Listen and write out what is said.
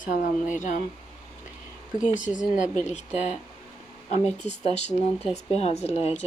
Salamlayıram. Bugün sizinlə birlikdə ametist daşından təsbih hazırlayacağam.